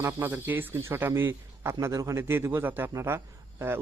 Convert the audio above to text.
আপনাদেরকে স্ক্রিনশট আমি আপনাদের ওখানে দিয়ে দিব, যাতে আপনারা।